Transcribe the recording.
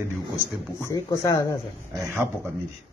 Uko stable. Siko sawa sasa. Hapo kamili.